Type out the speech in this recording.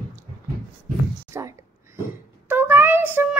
Start. तो guys.